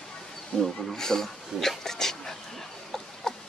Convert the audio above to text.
នោះក្នុងស្លាស់។